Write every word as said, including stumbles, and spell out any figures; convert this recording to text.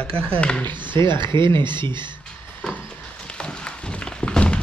La caja del Sega Genesis.